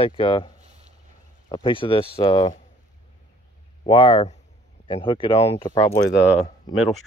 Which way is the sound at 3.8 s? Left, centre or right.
Centre.